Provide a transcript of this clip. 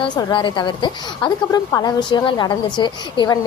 சொல்கிறாரே தவிர்த்து அதுக்கப்புறம் பல விஷயங்கள் நடந்துச்சு. ஈவன்.